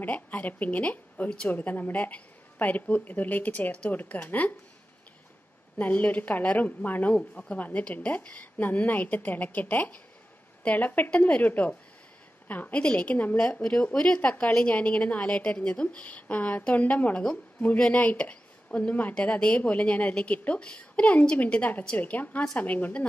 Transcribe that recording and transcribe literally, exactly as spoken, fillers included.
നമ്മുടെ അരപ്പിങ്ങനെ ഒഴിച്ചു കൊടുക്കുക. നമ്മുടെ പരിപ്പ് ഇതിലേക്ക് ചേർത്ത് കൊടുക്കുകയാണ്. നല്ലൊരു കളറും മണവും ഒക്കെ വന്നിട്ടുണ്ട്. നന്നായിട്ട് തിളയ്ക്കട്ടെ. തിള പെട്ടെന്ന് വരും കേട്ടോ. ആ ഇതിലേക്ക് നമ്മൾ ഒരു ഒരു തക്കാളി ഞാനിങ്ങനെ നാലായിട്ട് അരിഞ്ഞതും തൊണ്ടമുളകും മുഴുവനായിട്ട് ഒന്നും മാറ്റാതെ അതേപോലെ ഞാൻ അതിലേക്ക് ഇട്ടു. ഒരു അഞ്ച് മിനിറ്റ് ഇത് അടച്ചു വെക്കാം. ആ സമയം കൊണ്ട്.